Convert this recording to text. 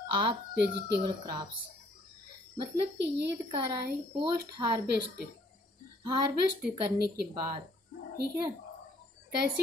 Of vegetable crops. मतलब कि ये कह रहा है post harvest, harvest करने के बाद, ठीक है, कैसे।